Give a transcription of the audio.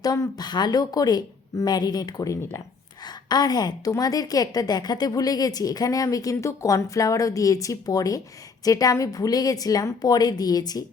একদম ভালো করে ম্যারিনেট করে নিলাম। আর হ্যাঁ, তোমাদেরকে একটা দেখাতে ভুলে গেছি, এখানে আমি কিন্তু কর্নফ্লাওয়ারও দিয়েছি পরে, যেটা আমি ভুলে গেছিলাম, পরে দিয়েছি।